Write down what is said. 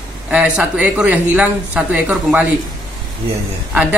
Satu ekor yang hilang, satu ekor kembali. Iya. Ada.